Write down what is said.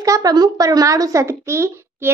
का प्रमुख परमाणु शक्ति।